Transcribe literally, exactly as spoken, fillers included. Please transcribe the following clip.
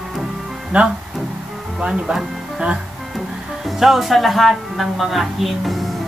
No? Kuha niyo ba? Ha? So, sa lahat ng mga hin-